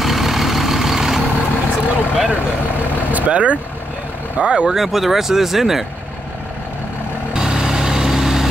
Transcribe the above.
It's a little better though. It's better? Yeah. All right, we're gonna put the rest of this in there.